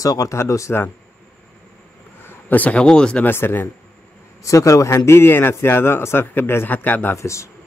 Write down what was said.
Soo qorto hadhow sidaan aysan xuquuqdaas dhammaystirneen. Sidoo kale waxaan diidayaa inaad sidaado sarka ka bixiso, xadka aad dhaafiso.